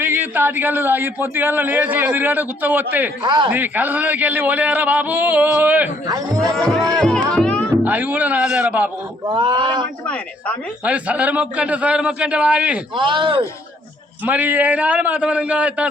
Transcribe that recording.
తాటికల్లు తాగి పొద్దుగల్ల లేచి ఎదురుగడ్డ గుత్తపోతే నీ కలసలోకి వెళ్ళి ఓలేరా బాబు. అది కూడా నాదేరా బాబు. మరి సదరు మొక్క అంటే సదరు మొక్క అంటే వారి. మరి ఏనాడు మాత్రమంగా.